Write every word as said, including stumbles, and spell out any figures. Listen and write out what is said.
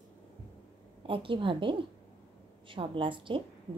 একইভাবে সব লাস্টে।